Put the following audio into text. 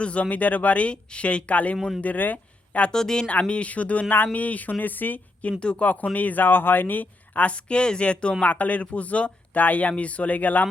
জমিদার বাড়ি সেই কালী মন্দিরে। এতদিন আমি শুধু নামই শুনেছি, কিন্তু কখনোই যাওয়া হয়নি। আজকে যেহেতু মা কালীর পুজো, তাই আমি চলে গেলাম।